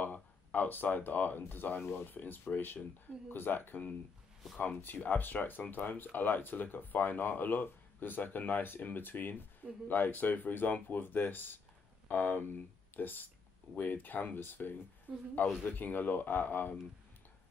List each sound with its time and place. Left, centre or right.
0.0 s speech: left